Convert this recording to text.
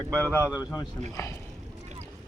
একবারে যাওয়া যাবে, সমস্যা নেই।